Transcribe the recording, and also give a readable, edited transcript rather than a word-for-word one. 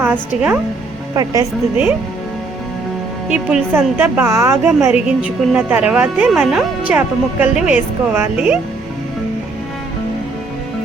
ఫాస్ట్గా పట్టేస్తుంది. ఈ పులుసు అంతా బాగా మరిగించుకున్న తర్వాతే మనం చేప ముక్కల్ని వేసుకోవాలి.